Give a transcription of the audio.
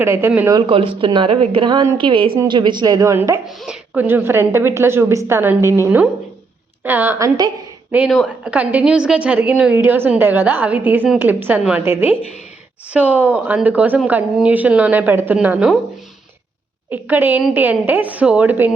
ఇక్కడైతే మినువులు కొలుస్తున్నారు. విగ్రహానికి వేసి చూపించలేదు అంటే కొంచెం ఫ్రంట్ బిట్లో చూపిస్తానండి నేను. అంటే నేను కంటిన్యూస్గా జరిగిన వీడియోస్ ఉంటాయి కదా, అవి తీసిన క్లిప్స్ అనమాట ఇది. సో అందుకోసం కంటిన్యూషన్లోనే పెడుతున్నాను. ఇక్కడ ఏంటి అంటే సోడిపిండి.